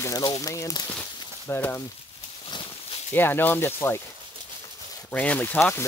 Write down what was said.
An old man. But yeah, I know I'm just like randomly talking,